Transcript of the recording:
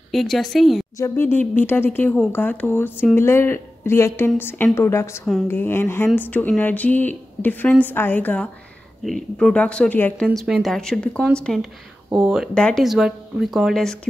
एक जैसे ही हैं। जब भी बीटा डिके होगा तो similar reactants and products होंगे, एंड हेंस जो एनर्जी डिफरेंस आएगा प्रोडक्ट्स और रिएक्टेंट्स में that should be constant, और that is what we called as Q।